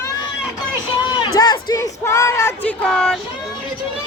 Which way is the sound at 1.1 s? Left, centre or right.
Left.